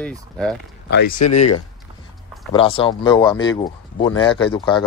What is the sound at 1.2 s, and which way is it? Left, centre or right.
Speech, left.